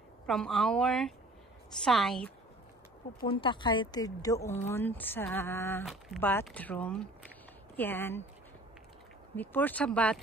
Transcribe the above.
From our site, pupunta kayo doon sa bathroom. Yan. Before sa bathroom,